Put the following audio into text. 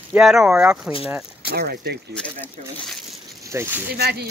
Yeah, don't worry, I'll clean that. All right, thank you. Eventually. Thank you. Imagine.